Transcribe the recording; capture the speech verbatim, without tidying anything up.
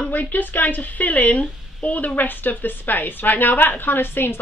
We're just going to fill in all the rest of the space. Right now that kind of seems